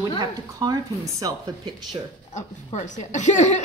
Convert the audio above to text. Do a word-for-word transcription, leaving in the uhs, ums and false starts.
Would have to carve himself a picture. Of course, yeah.